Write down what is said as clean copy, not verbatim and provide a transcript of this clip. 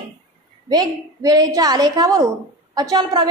वेग वेळेच्या आलेखावरून अचल प्रवेग.